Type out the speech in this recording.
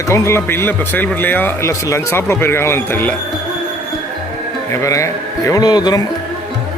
கவுண்டர்லாம் இப்போ இல்லை, இப்போ செயல்படலையா இல்லை லஞ்ச் சாப்பிட போயிருக்காங்களான்னு தெரியல. இங்க பாருங்க எவ்வளோ தூரம்.